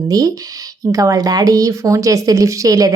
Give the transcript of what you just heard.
ఇంకా వాళ్ళ daddy phone చేస్తే లిఫ్ట్ చేయలేదు.